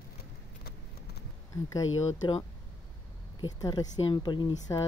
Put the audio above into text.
Acá hay otro que está recién polinizado.